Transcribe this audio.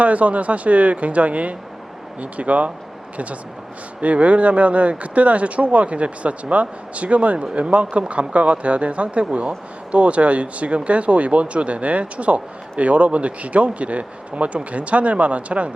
차에서는 사실 굉장히 인기가 괜찮습니다. 왜 그러냐면은 그때 당시 출고가 굉장히 비쌌지만 지금은 웬만큼 감가가 돼야 되는 상태고요. 또 제가 지금 계속 이번 주 내내 추석 여러분들 귀경길에 정말 좀 괜찮을 만한 차량들.